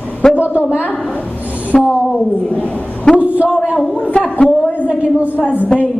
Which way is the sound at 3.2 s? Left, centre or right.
Right.